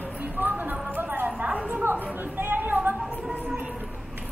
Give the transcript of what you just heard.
リフォームのことなら何でも新田屋にお任せください。